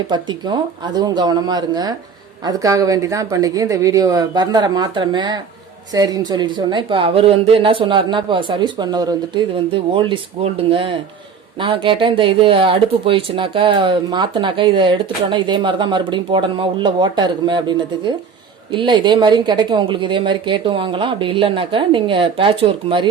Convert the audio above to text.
பற்றிக்கும். அதுவும் கவனமாக இருங்க. அதுக்காக வேண்டி தான் இப்போ இன்றைக்கி இந்த வீடியோ பர்னரை மாத்திரமே சரின்னு சொல்லிட்டு சொன்னேன். இப்போ அவர் வந்து என்ன சொன்னார்னா, இப்போ சர்வீஸ் பண்ணவர் வந்துட்டு இது வந்து ஓல்ட் is கோல்டுங்க. நான் கேட்டேன், இந்த இது அடுப்பு போயிடுச்சுனாக்கா மாற்றினாக்கா இதை எடுத்துட்டோன்னா இதே மாதிரி தான் மறுபடியும் போடணுமா, உள்ளே ஓட்டை இருக்குமே அப்படின்னதுக்கு, இல்லை இதே மாதிரியும் கிடைக்கும் உங்களுக்கு, இதே மாதிரி கேட்டும் வாங்கலாம், அப்படி இல்லைனாக்கா நீங்கள் பேட்ச் ஒர்க் மாதிரி.